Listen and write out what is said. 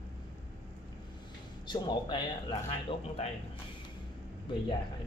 Số 1 đây là hai đốt ngón tay, bề dài hai.